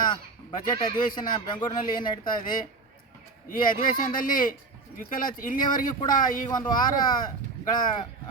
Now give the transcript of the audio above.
Budget ಅಧಿವೇಶನ ಬೆಂಗಳೂರಿನಲ್ಲಿ ಏನು ನಡೀತಾ ಇದೆ, ಈ ಅಧಿವೇಶನದಲ್ಲಿ ಇಲ್ಲಿಯವರೆಗೂ ಕೂಡ ಈ ಒಂದು ವಾರಗಳ.